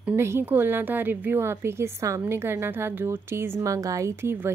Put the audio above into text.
नहीं खोलना था, रिव्यू आप ही के सामने करना था। जो चीज़ मंगाई थी वही।